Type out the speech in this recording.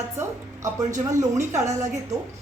आपण जेव्हा लोणी काढायला घेतो.